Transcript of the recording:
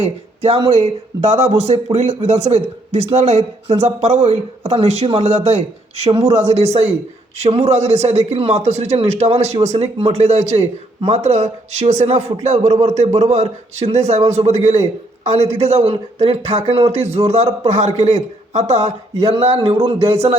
त्यामुळे दादा भुसे पुढील विधानसभेत दिसणार नाहीत, त्यांचा पराभव होईल आता निश्चित मानलं जात आहे. शंभूराजे देसाई. शंभूराजे देसाई देखील मातोश्रीचे निष्ठावान शिवसैनिक म्हटले जायचे. मात्र शिवसेना फुटल्याबरोबर ते बरोबर शिंदे साहेबांसोबत गेले आणि तिथे जाऊन त्यांनी ठाकरेंवरती जोरदार प्रहार केलेत. आता यांना निवडून द्यायचं नाही.